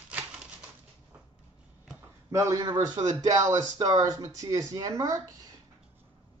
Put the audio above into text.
Metal Universe for the Dallas Stars, Mattias Janmark.